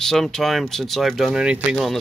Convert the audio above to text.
Some time since I've done anything on the